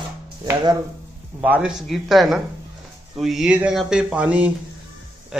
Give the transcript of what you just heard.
अगर बारिश गिरता है ना तो ये जगह पे पानी।